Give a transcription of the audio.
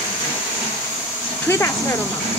可以打出来了吗？